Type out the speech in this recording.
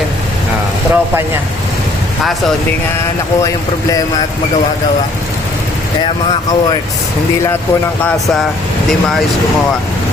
Tropa niya. Kaso, hindi nga nakuha yung problema at magawa-gawa. Kaya mga ka-works, hindi lahat po ng kasa, hindi maayos gumawa.